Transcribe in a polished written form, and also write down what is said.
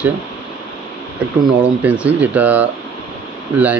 একটু নরম পেন্সিল, যেটা লাইন।